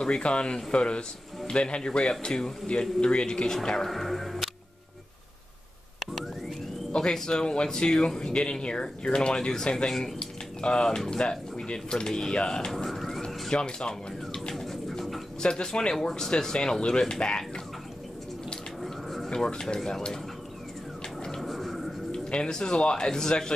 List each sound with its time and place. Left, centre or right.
0.0 s speech: left
3.9 s music: centre
6.9 s speech: centre
10.1 s speech: left
12.7 s a sound: centre
13.2 s speech: left
14.5 s bird: centre
15.4 s speech: left
18.8 s a sound: centre
19.3 s speech: centre
21.4 s a sound: centre
22.1 s speech: left